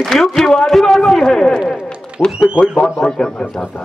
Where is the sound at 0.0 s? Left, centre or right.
Centre.